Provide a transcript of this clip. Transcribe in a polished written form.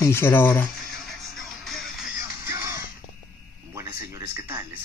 Iniciar ahora. Buenas señores, ¿qué tal? Les